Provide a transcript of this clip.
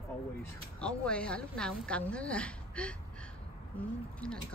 Always. Always hả? Lúc nào cũng cần hết hả? Ừ.